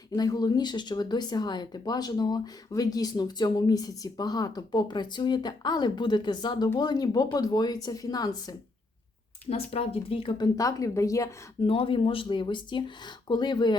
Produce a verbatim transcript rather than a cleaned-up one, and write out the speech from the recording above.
І найголовніше, що ви досягаєте бажаного, ви дійсно в цьому місяці багато попрацюєте, але будете задоволені, бо подвоюються фінанси. Насправді, двійка пентаклів дає нові можливості, коли ви